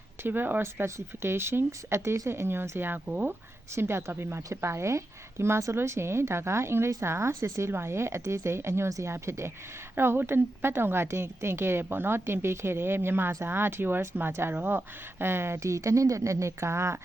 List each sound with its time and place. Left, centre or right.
0.2 s a woman's voice: right
3.8 s a woman's voice: right